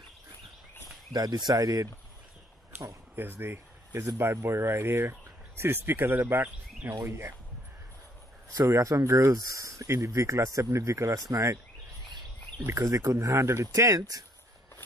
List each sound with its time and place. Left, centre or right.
1.1 s speech: right
3.2 s speech: right
6.9 s speech: right
8.6 s speech: right